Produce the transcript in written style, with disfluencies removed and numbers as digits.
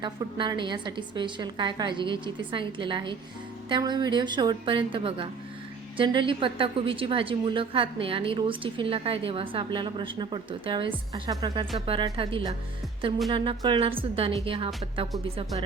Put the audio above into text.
फुटणार नाही यासाठी स्पेशल काय काळजी घ्यायची ते सांगितलेलं आहे, त्यामुळे व्हिडिओ शेवटपर्यंत बघा. जनरली पत्ताकोबीची भाजी मुलं खात नाही आणि रोज टिफिनला काय द्यावा असा आपल्याला प्रश्न पडतो. त्यावेळेस अशा प्रकारचा पराठा दिला तर मुलांना कळणारसुद्धा नाही की हा पत्ताकोबीचा पराठा.